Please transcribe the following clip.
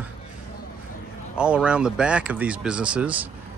All around the back of these businesses.